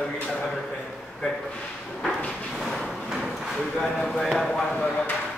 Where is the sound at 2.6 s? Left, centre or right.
Centre.